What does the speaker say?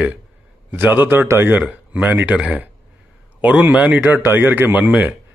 ज्यादातर tiger man eater हैं और उन man eater tiger के मन में।